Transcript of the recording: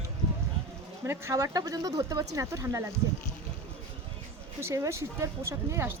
মানে খাবারটা পর্যন্ত ধরতে পারছি না, এত ঠান্ডা লাগছে। তো সেভাবে শীতের পোশাক নিয়ে আসতে।